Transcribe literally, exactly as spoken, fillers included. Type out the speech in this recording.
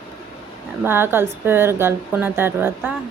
బాగా కలిసిపోయే వరకు కలుపుకున్న తర్వాత.